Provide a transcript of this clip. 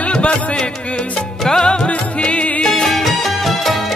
बस एक कब्र थी।